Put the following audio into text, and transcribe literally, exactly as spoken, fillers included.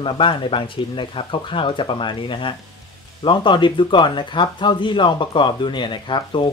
มาบ้างในบางชิ้นนะครับคร่าวๆก็จะประมาณนี้นะฮะ ลองต่อดิบดูก่อนนะครับ เท่าที่ลองประกอบดูเนี่ยนะครับตัว